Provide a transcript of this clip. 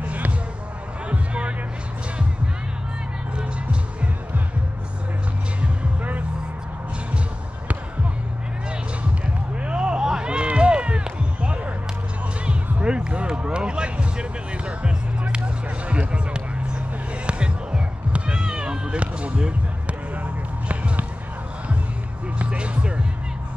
What's the score again? Service. Yes, Will. Let's go, baby. Butter. Great serve, bro. He like legitimately is our best statistical server, and I don't know why. 10 more. 10 more. Unpredictable, dude. Right out of here. Dude, same serve.